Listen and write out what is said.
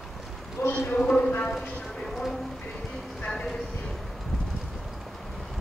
Лошади выходят на финишную прямую, впереди эстафета 7.